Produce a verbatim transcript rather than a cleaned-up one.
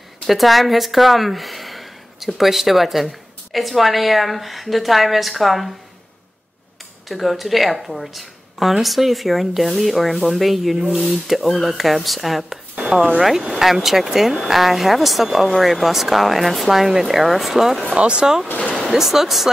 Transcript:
The time has come to push the button. It's one A M The time has come to go to the airport. Honestly, if you're in Delhi or in Bombay, you need the Ola Cabs app. Alright, I'm checked in. I have a stopover in Moscow and I'm flying with Aeroflot. Also, this looks like